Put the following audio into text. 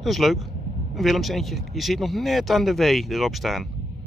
Dat is leuk. Een Willemseendje. Je ziet nog net aan de W erop staan.